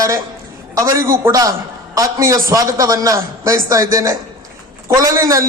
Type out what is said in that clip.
ಅವರಿಗೂ ಕೂಡ ಆತ್ಮೀಯ ಸ್ವಾಗತವನ್ನ ಬಯಸ್ತಾ ಇದ್ದೇನೆ. ಕೊಳಲಿನಲ್ಲಿ.